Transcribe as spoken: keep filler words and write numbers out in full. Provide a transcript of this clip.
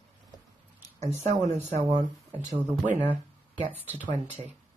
And so on and so on until the winner gets to twenty.